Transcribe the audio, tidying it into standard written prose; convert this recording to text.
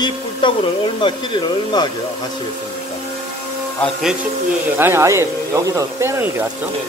이 뿔따구를 얼마, 길이를 얼마 하시겠습니까? 아, 대충, 예. 아니, 아예 여기서 빼는 게 낫죠? 예.